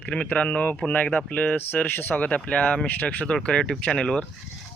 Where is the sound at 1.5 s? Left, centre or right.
Left.